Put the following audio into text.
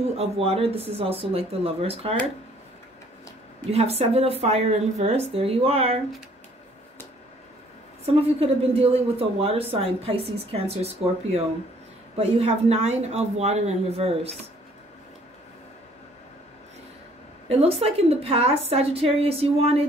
Of Water. This is also like the Lover's card. You have Seven of Fire in reverse. There you are. Some of you could have been dealing with a water sign, Pisces, Cancer, Scorpio. But you have Nine of Water in reverse. It looks like in the past, Sagittarius, you wanted